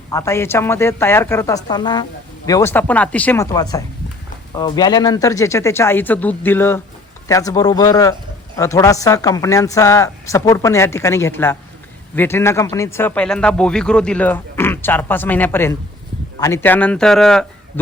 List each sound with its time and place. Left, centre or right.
0.1 s speech: centre